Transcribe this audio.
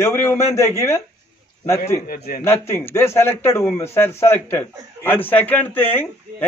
Every woman they given nothing, nothing. They selected women, selected. And second thing,